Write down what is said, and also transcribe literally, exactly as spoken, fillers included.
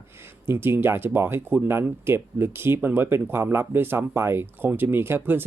จริงๆ อยากจะบอกให้คุณนั้นเก็บหรือ keep มันไว้เป็นความลับด้วยซ้ำไป คงจะมีแค่เพื่อน